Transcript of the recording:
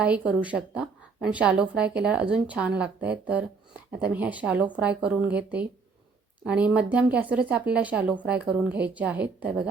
करू शकता, पण शॅलो फ्राय केल्यावर अजून छान लागतं आहे. तर आता मी ह्या शॅलो फ्राय करून घेते आणि मध्यम गॅसवरच आपल्याला शॅलो फ्राय करून घ्यायचे आहेत. तर बघा.